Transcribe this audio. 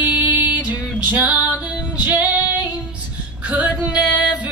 Peter, John, and James could never.